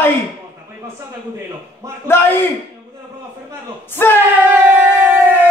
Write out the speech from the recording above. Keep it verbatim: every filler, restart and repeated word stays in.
Dai! Dai! Sì!